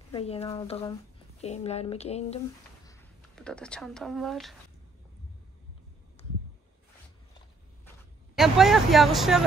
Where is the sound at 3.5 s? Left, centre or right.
Centre.